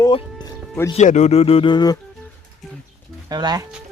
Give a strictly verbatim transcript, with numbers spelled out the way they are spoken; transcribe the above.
โอ้ยเหี้ยดูดูดูดูดู ไม่เป็นไร